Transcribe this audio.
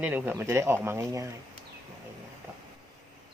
นิดนึงเผื่อมันจะได้ออกมาง่ายๆมาง่ายๆครับ